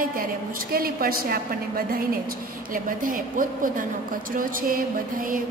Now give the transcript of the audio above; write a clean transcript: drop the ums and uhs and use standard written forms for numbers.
ત્યારે મુશ્કેલી પડશે આપણને બધાને જ. એટલે બધાએ પોતપોતાનો કચરો છે બધાએ.